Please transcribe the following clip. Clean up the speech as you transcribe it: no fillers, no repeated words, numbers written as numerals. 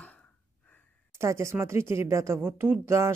Кстати, смотрите, ребята, вот тут даже.